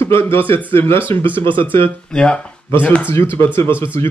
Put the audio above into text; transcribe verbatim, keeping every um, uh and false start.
Leuten, du hast jetzt im Livestream ein bisschen was erzählt. Ja. Ja. Was willst du YouTube erzählen? Was willst du YouTube